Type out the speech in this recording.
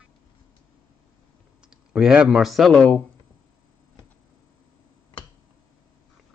We have Marcelo.